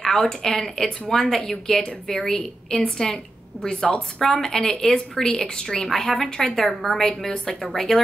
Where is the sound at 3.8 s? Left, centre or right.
Left.